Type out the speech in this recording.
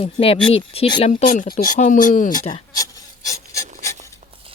แนบมีดชิดลำต้นกระตุกข้อมือจ้ะ